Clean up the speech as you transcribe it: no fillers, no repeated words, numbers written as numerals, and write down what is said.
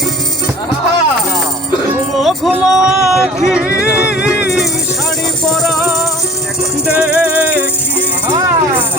ঘুমো ঘুমো আখি শাড়ি পরা দেখি।